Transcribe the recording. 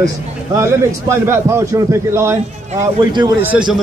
Let me explain about Poetry on a Picket Line. We do what it says on the